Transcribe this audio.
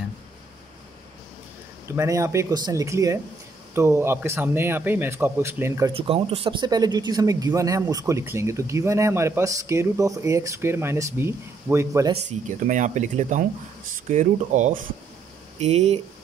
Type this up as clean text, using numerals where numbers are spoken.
तो मैंने यहाँ पे क्वेश्चन लिख लिया है, तो आपके सामने यहाँ पे मैं इसको आपको एक्सप्लेन कर चुका हूँ। तो सबसे पहले जो चीज़ हमें गिवन है हम उसको लिख लेंगे। तो गिवन है हमारे पास square root of a x square minus b, वो इक्वल है सी के। तो मैं यहाँ पे लिख लेता हूँ square root of a।